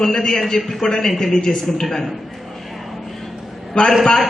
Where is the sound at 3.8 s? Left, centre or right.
Left.